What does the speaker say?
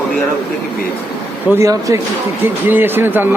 Saudi আরব থেকে পেয়েছি। Saudi আরব থেকে যিনি এসেছিলেন তার নাম?